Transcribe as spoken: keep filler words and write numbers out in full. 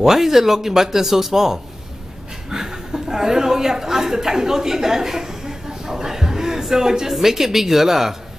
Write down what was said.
Why is the login button so small? I don't know, you have to ask the technical team then. So just Make it bigger lah.